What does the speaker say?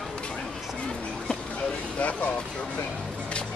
Back off, they're.